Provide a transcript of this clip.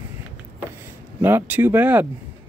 Not too bad.